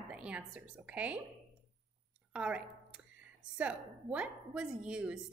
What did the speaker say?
The answers, okay? All right. So what was used